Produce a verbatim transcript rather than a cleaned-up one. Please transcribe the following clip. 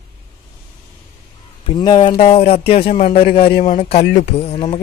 പിന്നെ വേണ്ട ഒരു അത്യാവശ്യം വേണ്ട ഒരു കാര്യമാണ് കല്ലുപ്പ്. നമുക്ക്.